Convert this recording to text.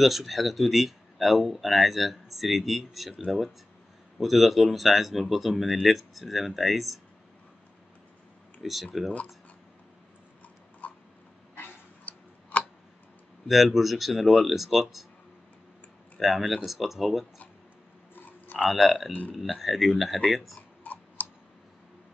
تشوف حاجة 2D أو أنا عايزها 3D بالشكل دوت، وتقدر تقول مثلا عايز من ال bottom من ال left زي ما انت عايز بالشكل دوت. ده ال projection اللي هو الإسقاط، فيعمل لك إسقاط اهوت على الناحية دي والناحية ديت.